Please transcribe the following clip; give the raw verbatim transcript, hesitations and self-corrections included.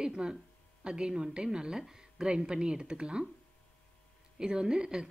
இப்போ again one time நல்லா grind பண்ணி எடுத்துக்கலாம். இது வந்து.